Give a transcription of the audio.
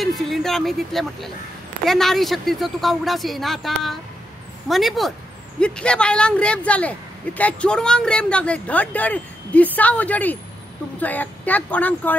Cylinder आमी दितले म्हटलेले, ते नारी शक्तीचो तुका उगडास येयना आतां? मणिपूर इतले बायलांक रेप जाले, इतले चेडवांक रेप जाले, धड धड दिसा उजडी तुमचो एकट्याक कोणाक कळ्ळें?